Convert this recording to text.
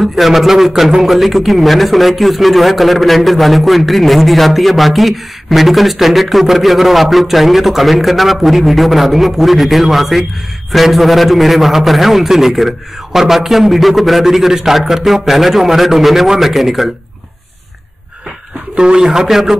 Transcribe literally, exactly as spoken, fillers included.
मतलब कंफर्म कर ले, क्योंकि मैंने सुना है कि उसमें जो है कलर ब्लाइंडनेस वाले को एंट्री नहीं दी जाती है। बाकी मेडिकल स्टैंडर्ड के ऊपर भी अगर आप लोग चाहेंगे तो कमेंट करना, मैं पूरी वीडियो बना दूंगा, पूरी डिटेल वहां से फ्रेंड्स वगैरह जो मेरे वहां पर है उनसे लेकर। और बाकी हम वीडियो को बिना देरी कर स्टार्ट करते हैं। और पहला जो हमारा डोमेन है वो है मैकेनिकल। तो यहाँ पे आप लोग।